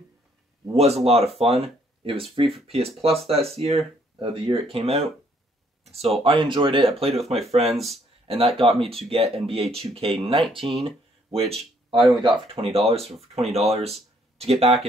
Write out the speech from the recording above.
Was a lot of fun. It was free for PS Plus that year, the year it came out. So I enjoyed it. I played it with my friends, and that got me to get NBA 2K19, which I only got for $20. So for $20 to get back